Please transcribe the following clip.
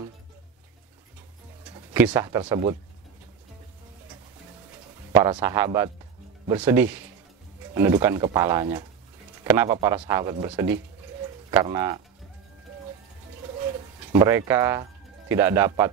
Kisah tersebut, para sahabat bersedih menundukkan kepalanya. Kenapa para sahabat bersedih? Karena mereka tidak dapat.